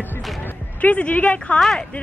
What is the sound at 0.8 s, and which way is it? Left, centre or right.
Speech, left.